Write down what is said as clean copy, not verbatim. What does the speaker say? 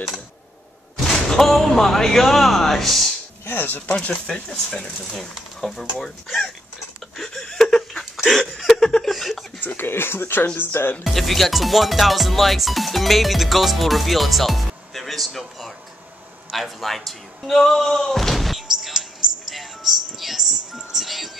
Oh my gosh! Yeah, there's a bunch of fidget spinners in here. Hoverboard. It's okay, the trend is dead. If you get to 1,000 likes, then maybe the ghost will reveal itself. There is no park. I've lied to you. No! Guns, dabs. Yes. Today we